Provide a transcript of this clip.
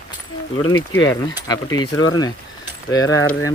ഇവിടെ നിൽക്കുമായിരുന്നു. അപ്പോൾ ടീച്ചർ പറഞ്ഞേ വേറെ ആരുടെയും.